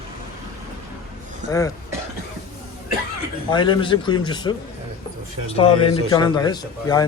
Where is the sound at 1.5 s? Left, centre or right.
Centre.